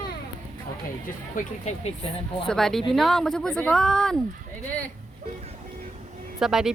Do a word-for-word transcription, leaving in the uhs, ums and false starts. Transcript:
Okay, just quickly take picture and then pull สบายดีพี่น้องมาชุบพุสกอน Baby. สบายดี.